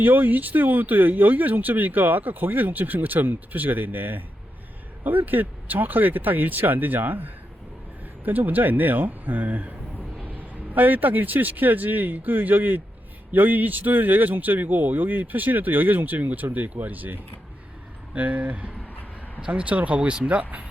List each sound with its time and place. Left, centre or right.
0.0 s speech: right
10.8 s speech: right
18.1 s speech: right